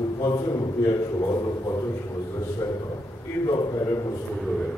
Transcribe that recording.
Podzemnu pijaću vodu potrošimo za sve to. I da operemo sudove.